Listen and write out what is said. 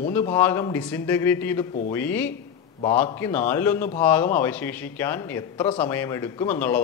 3 ഭാഗം ഡിസിൻറ്റഗ്രേറ്റ് ചെയ്ത് പോയി, ബാക്കി 1/4 ഭാഗം അവശേഷിക്കാൻ എത്ര സമയമെടുക്കും എന്നുള്ളതാണ്.